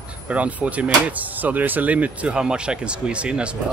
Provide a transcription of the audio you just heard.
Around 40 minutes, so there is a limit to how much I can squeeze in as well.